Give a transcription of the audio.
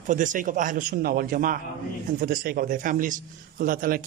For the sake of Ahlul Sunnah wal Jama'ah and for the sake of their families. Allah Ta'ala.